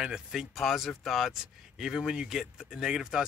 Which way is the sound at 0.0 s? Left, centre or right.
Centre.